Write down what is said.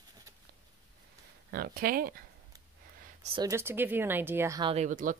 Okay, so just to give you an idea how they would look.